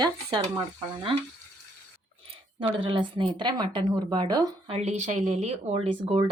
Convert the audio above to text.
Serve ಮಾಡ್ಕೊಳ್ಳೋಣ. ನೋಡಿದ್ರಲ್ಲ ಸ್ನೇಹಿತರೆ, ಮಟನ್ ಹುರ್ಬಾಡು ಹಳ್ಳಿ ಶೈಲಿಯಲ್ಲಿ old is gold.